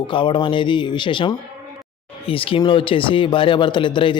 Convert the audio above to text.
కావడం అనేది విశేషం. ఈ స్కీమ్లో వచ్చేసి భార్యాభర్తలు ఇద్దరైతే.